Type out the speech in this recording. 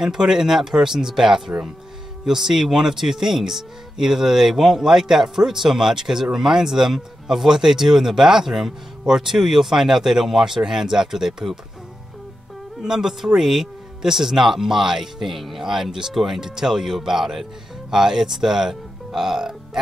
And put it in that person's bathroom. You'll see one of two things. Either they won't like that fruit so much because it reminds them of what they do in the bathroom, or two, you'll find out they don't wash their hands after they poop. Number three, this is not my thing. I'm just going to tell you about it. It's the